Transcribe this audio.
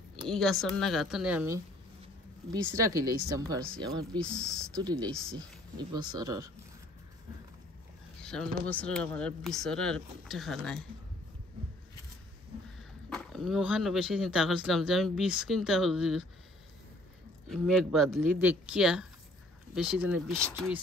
ই গাছর নাগাতনে আমি বীজ রাখি লাইছিলাম পারছি, আমার বীজ তুলি লাইছি ই বছরর। সামনের বছরর আমার আর বীজর আর টেকা নাই। আমি ওখানো বেশি চিন্তা করছিলাম যে আমি বীজ কিনতা মেঘ বাদলি দেখিয়া বেশি দিনে বৃষ্টি হইছে।